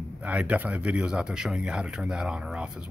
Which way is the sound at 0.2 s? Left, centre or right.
Centre.